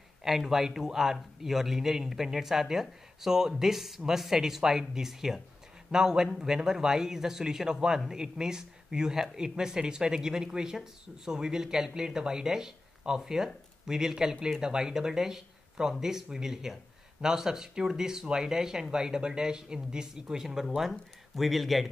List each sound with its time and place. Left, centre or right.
0.2 s a man's voice: centre
21.4 s speech: centre